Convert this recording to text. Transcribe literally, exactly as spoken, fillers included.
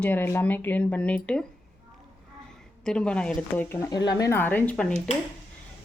எல்லாமே க்ளீன் பண்ணிவிட்டு திரும்ப நான் எடுத்து வைக்கணும். எல்லாமே நான் அரேஞ்ச் பண்ணிவிட்டு.